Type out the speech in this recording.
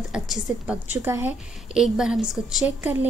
अच्छे से पक चुका है। एक बार हम इसको चेक कर लें।